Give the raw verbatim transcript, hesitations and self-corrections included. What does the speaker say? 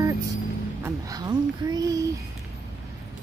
I'm hungry.